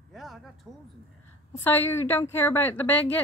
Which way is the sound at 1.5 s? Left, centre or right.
Centre.